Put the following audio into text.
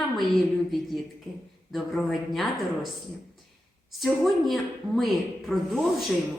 Мої любі дітки! Доброго дня, дорослі! Сьогодні ми продовжуємо.